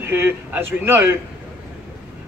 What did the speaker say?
Who, as we know,